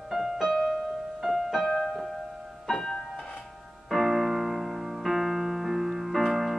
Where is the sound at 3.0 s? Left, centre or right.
Centre.